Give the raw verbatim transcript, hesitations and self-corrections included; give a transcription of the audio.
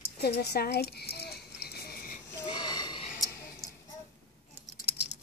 To the side.